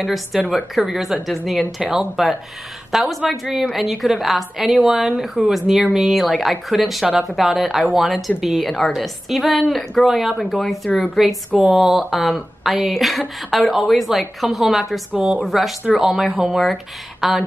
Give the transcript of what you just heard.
Understood what careers at Disney entailed, but that was my dream, and you could have asked anyone who was near me, like I couldn't shut up about it. I wanted to be an artist. Even growing up and going through grade school, I would always like come home after school, rush through all my homework,